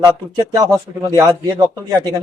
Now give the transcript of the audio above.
लातूरच्या त्या हॉस्पिटलमध्ये आज जे डॉक्टर या ठिकाणी.